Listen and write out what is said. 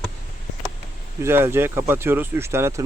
Güzelce kapatıyoruz. 3 tane tırnak.